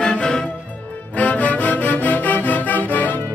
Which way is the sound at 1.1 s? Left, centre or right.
Left.